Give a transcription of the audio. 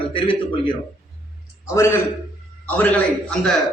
தெரிவித்துக் கொள்கிறோம். அவர்களை அந்த